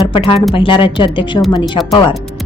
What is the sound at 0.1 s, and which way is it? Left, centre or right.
A woman's voice, centre.